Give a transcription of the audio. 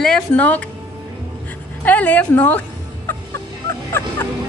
Left nok. Left nok.